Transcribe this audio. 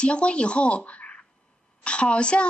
结婚以后，好像。